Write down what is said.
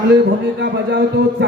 चांगली भूमिका बजावतो.